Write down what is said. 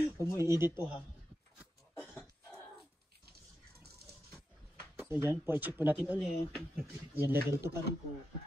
Huwag mo i-edit to ha. So yan po, i-check po natin ulit. Ayan, level 2 pa rin po.